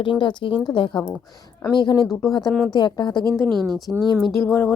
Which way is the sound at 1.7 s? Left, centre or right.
Left.